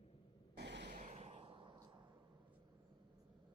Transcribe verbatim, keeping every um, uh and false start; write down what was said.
(no speech)